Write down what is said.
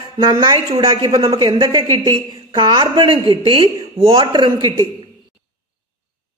നന്നായി ചൂടാക്കിയപ്പോൾ നമുക്ക് എന്തൊക്കെ കിട്ടി? കാർബണും കിട്ടി, വാട്ടറും കിട്ടി.